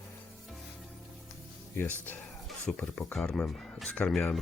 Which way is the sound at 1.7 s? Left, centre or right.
Left.